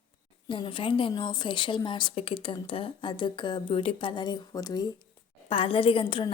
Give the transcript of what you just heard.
ನನ್ನ ಫ್ರೆಂಡ್ ಏನೋ ಫೇಶಿಯಲ್ ಮಾಡಿಸ್ಬೇಕಿತ್ತಂತ, ಅದಕ್ಕೆ ಬ್ಯೂಟಿ ಪಾರ್ಲರಿಗೆ ಹೋದ್ವಿ. ಪಾರ್ಲರಿಗಂತೂ.